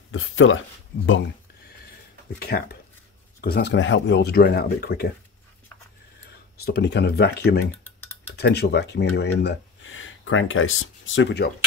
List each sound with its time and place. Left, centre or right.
0.1 s speech: left
2.3 s speech: left
6.6 s speech: left